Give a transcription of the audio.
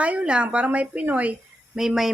Tayo lang, para may Pinoy. May.